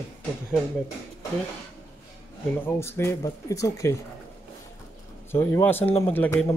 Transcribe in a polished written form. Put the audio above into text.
For the helmet. Okay? Yung nakausli, but it's okay. So, iwasan lang maglagay ng